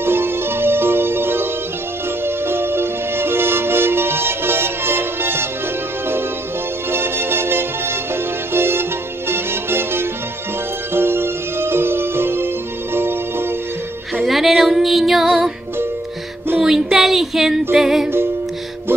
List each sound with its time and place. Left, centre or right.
0.0 s music: right
6.9 s music: right
14.2 s a sound: centre
15.2 s music: centre
16.5 s a sound: centre
17.7 s music: centre